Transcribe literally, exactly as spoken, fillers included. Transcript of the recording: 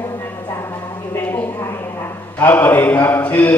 ทำงานประจำนะคะอยู่แบงก์กรุงไทยนะคะ ครับสวัสดีครับชื่อ